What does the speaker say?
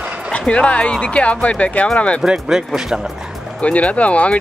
என்னடா இதுக்கே ஆஃப் ஆயிட்டேன் கேமராமேன். பிரேக் பிடிச்சிட்டாங்க. கொஞ்ச நேரத்தில் வாமிட்.